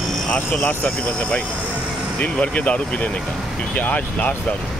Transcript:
आज तो लास्ट 31 है भाई, दिल भर के दारू पी लेने का, क्योंकि आज लास्ट दारू।